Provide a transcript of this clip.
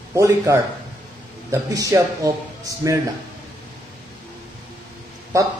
Polycarp, the Bishop of Smyrna.